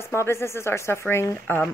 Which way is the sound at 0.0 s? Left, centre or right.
Left.